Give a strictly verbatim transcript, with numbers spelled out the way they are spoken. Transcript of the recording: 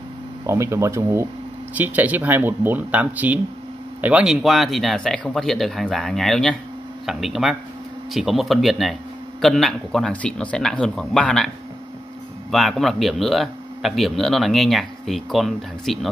Bo mic và bo trung hú. Chip chạy chip hai một bốn tám chín. Đấy, các bác nhìn qua thì là sẽ không phát hiện được hàng giả hàng nhái đâu nhá. Khẳng định các bác. Chỉ có một phân biệt này, cân nặng của con hàng xịn nó sẽ nặng hơn khoảng ba nặng. Và có một đặc điểm nữa, đặc điểm nữa nó là nghe nhạc thì con hàng xịn nó.